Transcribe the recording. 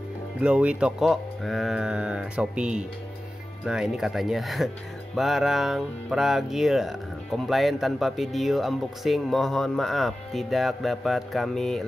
Glowy Toko, nah, Shopee. Nah, ini katanya barang fragile, komplain tanpa video unboxing, mohon maaf tidak dapat kami.